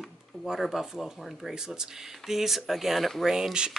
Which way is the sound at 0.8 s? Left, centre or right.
Centre.